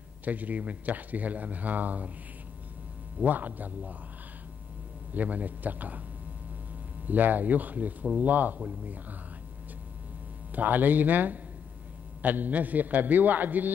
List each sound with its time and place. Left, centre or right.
0.2 s speech: right
3.3 s a man's voice: right
5.1 s a man's voice: right
7.1 s a man's voice: right
8.5 s speech: right
10.5 s a man's voice: right